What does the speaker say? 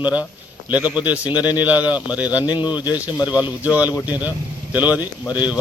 ఉన్నారా, లేకపోతే సింగరేణిలాగా మరి రన్నింగ్ చేసి మరి వాళ్ళు ఉద్యోగాలు కొట్టినరా తెలియదు. మరి.